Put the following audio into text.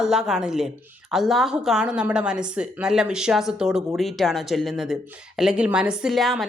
അള്ളാഹ് കാണില്ലേ? അള്ളാഹു കാണും നമ്മുടെ മനസ്സ് നല്ല വിശ്വാസത്തോട് കൂടിയിട്ടാണോ ചൊല്ലുന്നത്, അല്ലെങ്കിൽ മനസ്സില്ലാ.